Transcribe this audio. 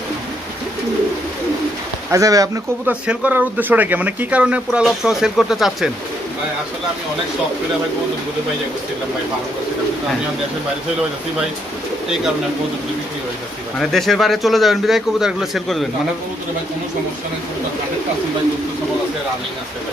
আচ্ছা ভাই, আপনি কবুতর সেল করার উদ্দেশ্যটা কি, মানে কি কারণে পুরা লব সহ সেল করতে চাচ্ছেন? ভাই আসলে আমি অনেক শখ করে ভাই কবুতরগুলো ভাই ইয়ে করছিলাম ভাই, ফার্ম করছিলাম, কিন্তু আমি এখন দেশের বাইরে চলে যাচ্ছি ভাই, এই কারণে আমি কবুতরগুলো বিক্রি হয়ে যাচ্ছি ভাই। মানে দেশের বাইরে চলে যাবেন বিদায় কবুতরগুলো সেল করবেন, মানে কবুতরের ভাই কোনো সমস্যা নেই, কবুতর 100% ভাই সুস্থ সবল আছে, রানিং আছে ভাই।